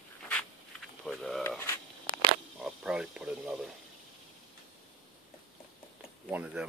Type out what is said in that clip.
I'll probably put another one of them.